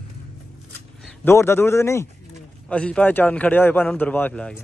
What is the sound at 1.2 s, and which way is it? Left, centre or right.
A man's voice, centre.